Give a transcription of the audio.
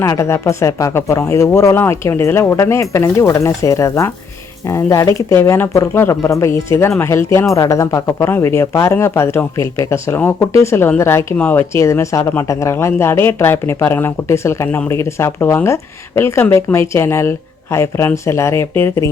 அடை தாப்பா பார்க்க போகிறோம். இது ஊரெல்லாம் வைக்க வேண்டியதில்லை, உடனே பிணைஞ்சு உடனே செய்கிறது தான். இந்த அடைக்கு தேவையான பொருட்களும் ரொம்ப ரொம்ப ஈஸி தான். நம்ம ஹெல்த்தியான ஒரு அடை தான் பார்க்க போகிறோம். வீடியோ பாருங்கள், பார்த்துட்டு உங்கள் ஃபீல் பேக்க சொல்லுங்கள். உங்கள் குட்டீஸில் வந்து ராக்கி மாவு வச்சு எதுவுமே சாப்பிட மாட்டேங்கிறாங்களா, இந்த அடையை ட்ரை பண்ணி பாருங்களேன். குட்டீஸில் கண்ணை முடிக்கிட்டு சாப்பிடுவாங்க. Welcome back my channel. Hi friends, எல்லோரும் எப்படி இருக்கிறீங்க?